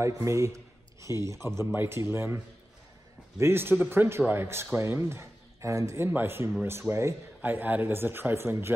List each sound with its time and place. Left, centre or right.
0.0 s a man's voice: right
6.0 s a man's voice: right
7.4 s a man's voice: right